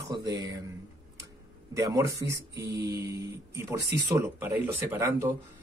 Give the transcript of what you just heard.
De Amorphis y por sí solo, para irlos separando.